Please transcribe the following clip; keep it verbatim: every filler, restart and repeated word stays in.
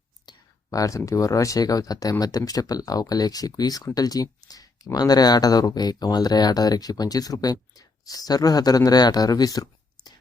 बाजार समिती वरोरा शेगाव जात आहे मध्यम स्टेपल. आवक आली एकशे वीस क्विंटलची. किमान दर आहे आठ हजार रुपये, कमाल दर आहे आठ हजार एकशे पंचवीस रुपये, सर्वसाधारण दर आहे आठ हजार वीस रुपये.